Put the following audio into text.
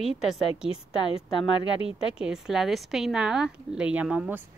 Aquí está esta margarita que es la despeinada, le llamamos.